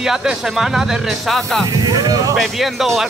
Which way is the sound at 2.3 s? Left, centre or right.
Centre.